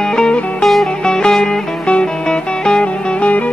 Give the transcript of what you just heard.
(no speech)